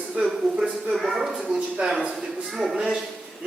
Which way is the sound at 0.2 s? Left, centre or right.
Right.